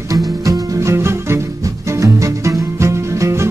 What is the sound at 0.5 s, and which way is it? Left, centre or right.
Music, right.